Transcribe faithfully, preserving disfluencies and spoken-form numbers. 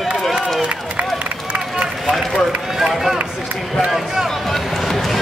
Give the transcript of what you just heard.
Finish, so Mike Burke, five hundred sixteen pounds.